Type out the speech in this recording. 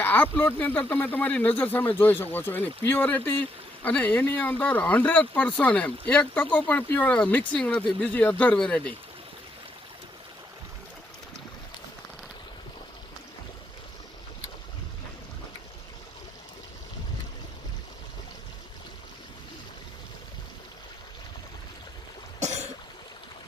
આ પ્લોટની અંદર તમે તમારી નજર સામે જોઈ શકો છો એની પ્યોરિટી અને એની અંદર 100% એમ એક ટકો પણ પ્યોર મિક્સિંગ નથી બીજી અધર વેરાયટી.